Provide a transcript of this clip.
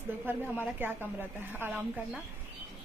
दोपहर में हमारा क्या काम रहता है, आराम करना।